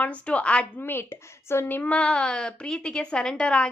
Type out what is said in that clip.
To admit. So ನಿಮ್ಮ ಪ್ರೀತಿಗೆ surrender.